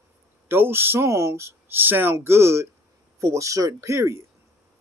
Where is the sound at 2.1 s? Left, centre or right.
Right.